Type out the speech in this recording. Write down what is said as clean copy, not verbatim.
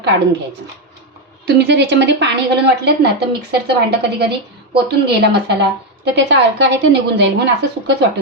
काढून घ्यायचं. तुम्ही जर याच्यामध्ये पाणी घालून वाटलेत ना तर मिक्सरचं भांडं कधी कधी ओतून गेला मसाला तर त्याचा अर्क आहे तो निघून जाईल, म्हणून असं सुकंच वाटून.